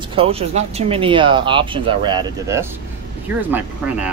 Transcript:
Coach, there's not too many options that were added to this. Here is my printout.